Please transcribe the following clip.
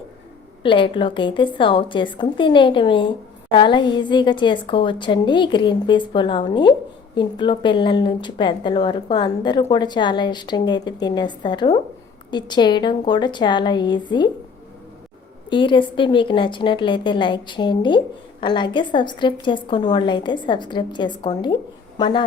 ప్లేట్లోకి అయితే సర్వ్ చేసుకుని తినేయటమే. చాలా ఈజీగా చేసుకోవచ్చండి ఈ గ్రీన్ పీస్ పులావ్ని. ఇంట్లో పిల్లల నుంచి పెద్దల వరకు అందరూ కూడా చాలా ఇష్టంగా అయితే తినేస్తారు. ఇది చేయడం కూడా చాలా ఈజీ. ఈ రెసిపీ మీకు నచ్చినట్లయితే లైక్ చేయండి. అలాగే సబ్స్క్రైబ్ చేసుకుని వాళ్ళు అయితే సబ్స్క్రైబ్ చేసుకోండి. మన.